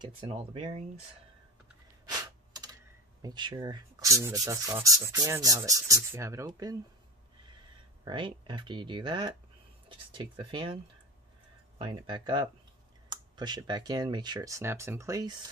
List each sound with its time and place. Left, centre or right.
0.0 s speech: right
2.0 s gasp: centre
3.2 s speech: centre
8.0 s speech: centre
11.8 s speech: centre